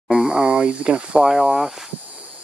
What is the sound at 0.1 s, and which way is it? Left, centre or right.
Speech, right.